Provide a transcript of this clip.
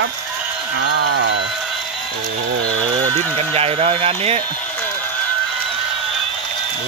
อ้าว โอ้โหดิ้นกันใหญ่เลยงานนี้